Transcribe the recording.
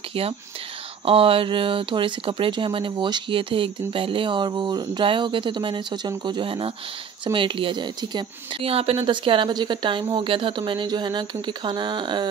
किया और थोड़े से कपड़े जो है मैंने वॉश किए थे एक दिन पहले और वो ड्राई हो गए थे, तो मैंने सोचा उनको जो है ना समेट लिया जाए, ठीक है। तो यहाँ पे ना 10-11 बजे का टाइम हो गया था, तो मैंने जो है ना क्योंकि खाना